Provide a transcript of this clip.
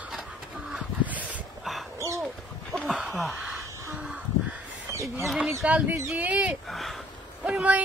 जीजा जी निकाल दीजिए। ओए माई।